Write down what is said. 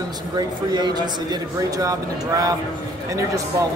Some great free agents. They did a great job in the draft, and they're just ball.